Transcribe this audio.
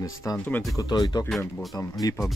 Stan. W sumie tylko to i to kupiłem, bo tam lipa.